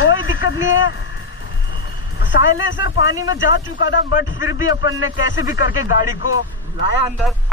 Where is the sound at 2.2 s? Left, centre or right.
Left.